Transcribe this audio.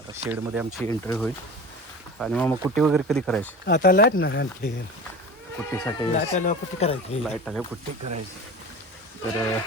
आता शेडमध्ये आमची एंट्री होईल. आणि मग कुट्टी वगैरे कधी करायची? आता लाईट नाही आणखी. कुट्टीसाठी. लाईट आल्यावर कुठे करायची? लाईट आल्यावर कुट्टी करायची. तर.